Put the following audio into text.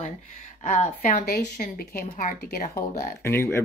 Foundation became hard to get a hold of. And